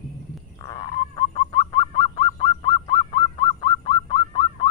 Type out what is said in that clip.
(no speech)